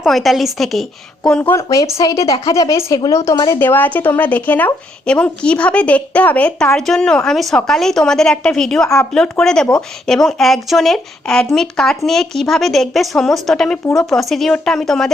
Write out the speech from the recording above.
45 থেকেই। কোন কোন ওয়েবসাইটে দেখা যাবে সেগুলোও তোমাদের দেওয়া আছে, তোমরা দেখে নাও। এবং কিভাবে দেখতে হবে তার জন্য আমি সকালেই তোমাদের একটা ভিডিও আপলোড করে দেব এবং একজনের অ্যাডমিট কার্ড নিয়ে কিভাবে দেখবে সমস্তটা আমি পুরো প্রসিডিওরটা আমি তোমাদের।